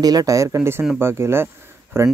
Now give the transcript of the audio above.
வண்டியில் tyre condition பார்க்கல front.